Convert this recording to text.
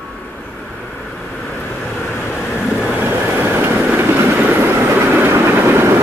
(no speech)